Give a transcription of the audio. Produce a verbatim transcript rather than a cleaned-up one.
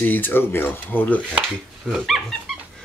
Seeds oatmeal. Oh, look, Happy. Look, Bubba.